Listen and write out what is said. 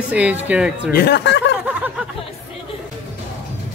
Age character. Yeah.